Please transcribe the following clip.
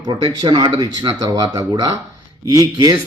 Protection order ఇచ్చిన తర్వాత కూడా ఈ కేసు.